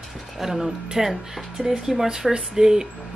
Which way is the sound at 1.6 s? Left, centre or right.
Right.